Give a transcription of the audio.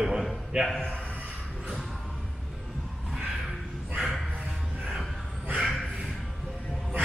Yeah.